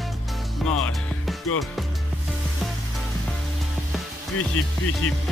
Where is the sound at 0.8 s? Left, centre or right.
Centre.